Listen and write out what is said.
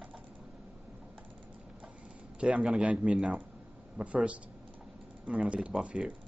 Okay, I'm gonna gank mid now. But first, I'm gonna take the buff here.